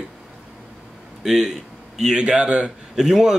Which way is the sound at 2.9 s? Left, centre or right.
Centre.